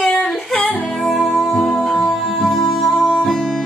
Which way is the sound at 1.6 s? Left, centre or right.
Centre.